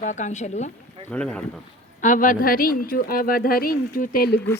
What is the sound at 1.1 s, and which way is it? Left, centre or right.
Speech, centre.